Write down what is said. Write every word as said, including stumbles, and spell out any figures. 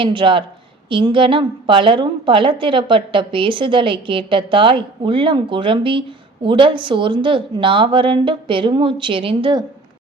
என்றார். இங்ஙனம் பலரும் பல திறப்பட்ட பேசுதலைக் கேட்ட தாய் உள்ளம் குழம்பி உடல் சோர்ந்து நாவறண்டு பெருமூச்செறிந்து.